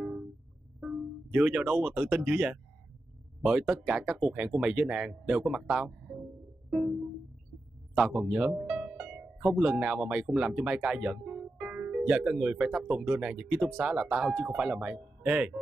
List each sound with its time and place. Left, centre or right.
0.7 s speech: centre
6.7 s music: centre
7.9 s speech: centre